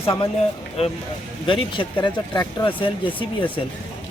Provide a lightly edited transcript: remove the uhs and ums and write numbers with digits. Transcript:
सामान्य गरीब शेतकऱ्याचं ट्रॅक्टर असेल, JCB असेल.